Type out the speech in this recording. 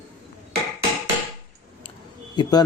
இப்போ.